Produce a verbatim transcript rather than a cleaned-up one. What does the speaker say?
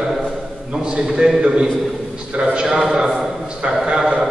Non sentendomi stracciata, staccata.